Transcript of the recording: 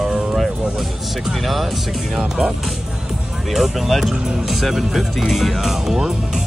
All right, what was it? 69 bucks. The Urban Legend 750 orb.